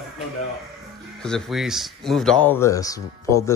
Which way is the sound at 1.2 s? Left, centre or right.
Centre.